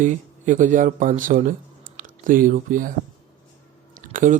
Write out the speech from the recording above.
1530 રૂપિયા. ખેડૂત.